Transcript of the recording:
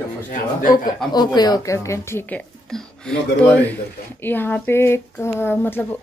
Okay okay okay, ठीक है। तो यहाँ पे एक मतलब।